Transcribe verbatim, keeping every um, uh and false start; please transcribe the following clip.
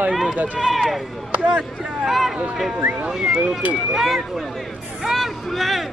Hai, mă, dar ce țigară el. Pe YouTube, pe telefon.